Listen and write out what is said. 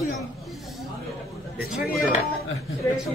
내 친구들.